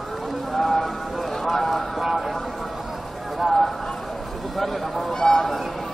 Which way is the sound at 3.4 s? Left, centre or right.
Centre.